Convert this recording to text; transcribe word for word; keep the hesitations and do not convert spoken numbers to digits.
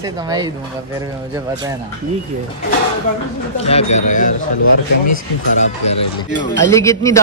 तो मैं ही दूंगा फिर भी, मुझे पता है ना। ठीक है। क्या कर रहा है यार, शलवार कमीज क्यों खराब कर रहे हैं? अली कितनी।